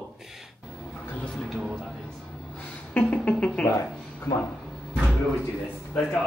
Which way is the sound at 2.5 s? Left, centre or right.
Centre.